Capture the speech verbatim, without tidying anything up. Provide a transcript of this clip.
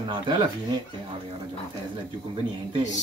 E alla fine eh, aveva ragione Tesla, è più conveniente.